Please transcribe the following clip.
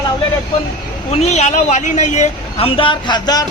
लावलेले आहेत, पण कोणी याला वाली नाहीये. आमदार, खासदार.